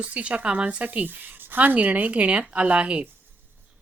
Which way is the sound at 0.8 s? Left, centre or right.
Right.